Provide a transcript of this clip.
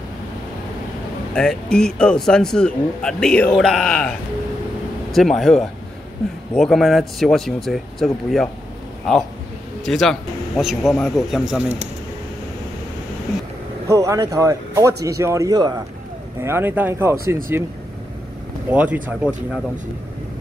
欸，1、2、3、4、5啊，6啦，这买好啊。我感觉呢小可伤济，这个不要。好，结账。我想看觅阁有欠啥物。好，按呢头的，啊，我钱先予你好啊。欸，按呢等伊较有信心。我要去采购其他东西。